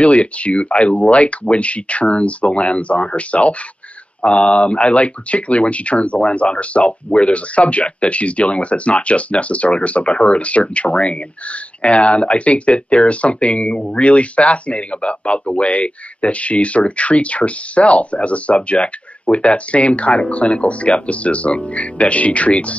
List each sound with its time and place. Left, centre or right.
0.0 s speech: left